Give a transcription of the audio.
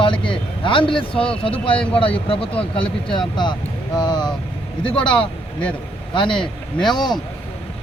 వాళ్ళకి అంబులెన్స్ సదుపాయం కూడా ఈ ప్రభుత్వం కల్పించే అంత ఇది కూడా లేదు. కానీ మేము